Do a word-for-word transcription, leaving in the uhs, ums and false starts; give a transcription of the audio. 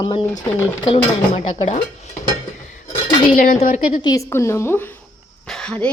సంబంధించిన ఇటుకలు ఉన్నాయన్నమాట అక్కడ. వీలైనంత వరకు అయితే తీసుకున్నాము. అదే.